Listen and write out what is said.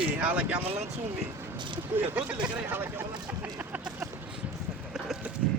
হালা কি আমার লাগান চুমি? তুই এত দিলে কেন হালা কি আমার লাগান চুমি?